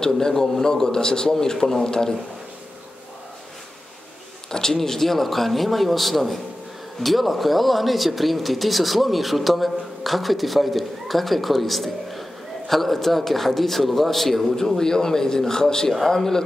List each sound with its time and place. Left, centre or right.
0.0 s a man's voice: left
4.5 s a sound: centre
4.7 s speech: centre
14.8 s a man's voice: centre